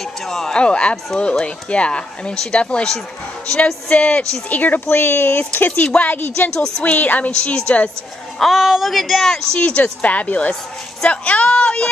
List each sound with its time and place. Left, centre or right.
0.3 s speech: centre
0.6 s a woman's voice: left
4.5 s a woman's voice: left
6.5 s speech: centre
6.8 s a woman's voice: left
8.4 s speech: centre
9.3 s a woman's voice: centre